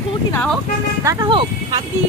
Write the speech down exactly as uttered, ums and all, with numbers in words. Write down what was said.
হোক কি না হোক, দেখা হোক হাতি।